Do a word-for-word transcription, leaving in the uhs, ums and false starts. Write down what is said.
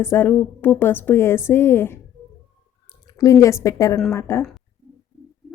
ఉప్పు పసుపు వేసి క్లీన్ చేసి పెట్టారనమాట.